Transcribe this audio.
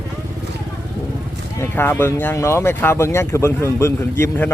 แม่ค้าเบิ่งยังเนาะแม่ค้าเบิ่งยังคือเบิ่งเหิงเบิ่งถึงยิ้มแท้เนาะ